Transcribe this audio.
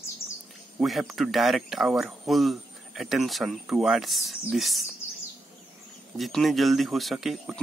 We have to direct our whole attention towards this. जितने जल्दी हो सके उतने।